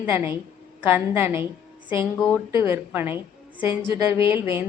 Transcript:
வேந்தனைக் கந்தனைச் செங்கோட்டு வெற்பனைச் செஞ்சுடர்வேல்.